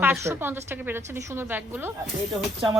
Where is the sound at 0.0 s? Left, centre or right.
Centre.